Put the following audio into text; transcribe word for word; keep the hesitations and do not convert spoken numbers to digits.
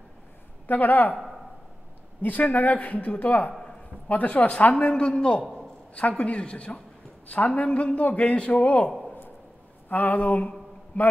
だからにせんななひゃくにんということは、私はさんねんぶんのさんきゅうにじゅういちでしょ。さんねんぶんの減少をあの。